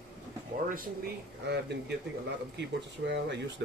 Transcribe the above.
More recently, I've been getting a lot of keyboards as well. I use the